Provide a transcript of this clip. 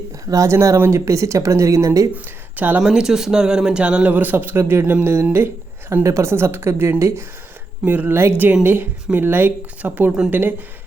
రాజనారం అని చెప్పేసి చెప్పడం జరిగిందండి. చాలామంది చూస్తున్నారు కానీ మన ఛానల్ ఎవరు సబ్స్క్రైబ్ చేయడం లేదండి. 100% సబ్స్క్రైబ్ చేయండి. మీరు లైక్ చేయండి. మీ లైక్ సపోర్ట్ ఉంటేనే.